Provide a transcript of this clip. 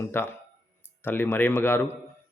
ఉంటారు. తల్లి మరియమ్మ గారు.